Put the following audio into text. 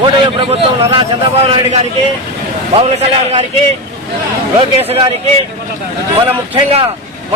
కూటమి ప్రభుత్వం నారా చంద్రబాబు నాయుడు గారికి, పవన్ కళ్యాణ్ గారికి, లోకేష్ గారికి, మన ముఖ్యంగా.